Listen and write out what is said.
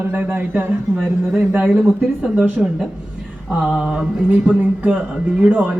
ായിട്ട് വരുന്നത്. എന്തായാലും ഒത്തിരി സന്തോഷമുണ്ട്. ഇനിയിപ്പോൾ നിങ്ങൾക്ക് വീടോ.